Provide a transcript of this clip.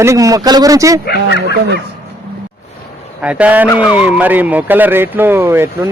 నీకు మొక్కల గురించి? మొత్తం తెలుసు. అయితే అని మరి మొక్కల రేట్లు ఎట్లున్నాయి?